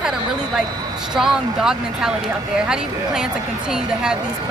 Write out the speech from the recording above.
Had a really strong dog mentality out there. How do you plan to continue to have these